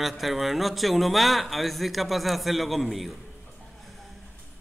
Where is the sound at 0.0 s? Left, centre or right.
Centre.